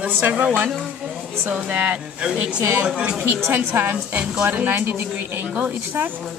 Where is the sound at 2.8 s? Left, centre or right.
Centre.